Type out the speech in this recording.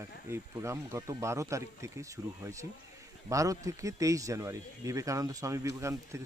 এই প্রোগ্রাম গত 12 তারিখ থেকে শুরু হয়েছে। 12 থেকে 23 জানুয়ারি স্বামী বিবেকানন্দ থেকে।